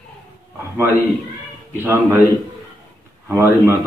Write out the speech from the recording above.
हमारी किसान भाई, हमारी माता।